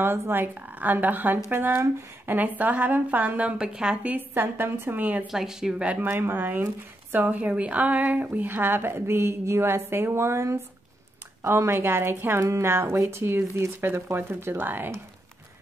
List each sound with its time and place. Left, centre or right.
0.0 s a woman's voice: right
3.5 s speech: centre
4.3 s speech: right
5.3 s speech: centre
5.9 s speech: right
14.3 s speech: right